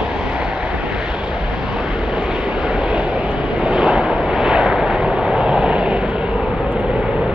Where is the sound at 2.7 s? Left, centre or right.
Right.